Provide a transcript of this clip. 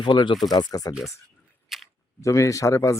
ফলের যত গাছগাছালি আছে। জমি 5.5।